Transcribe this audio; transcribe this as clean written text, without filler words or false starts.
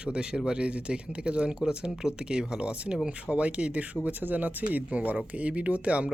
দেশের বাইরে যে যেখান থেকে জয়েন করেছেন প্রত্যেকেই ভালো আছেন এবং সবাইকে ঈদের শুভেচ্ছা জানাচ্ছি, ঈদ মোবারক। এই ভিডিওতে আমরা